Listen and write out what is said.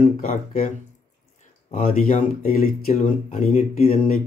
காக்க. ஆதியாம் அயிலைச் செல்வன் அணிநெற்றி தன்னை.